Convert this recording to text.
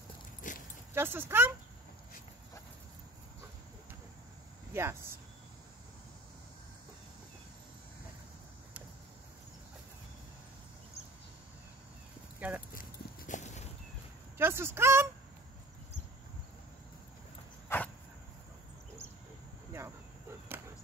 Justice, come. Yes. Got it. Justice, come. No.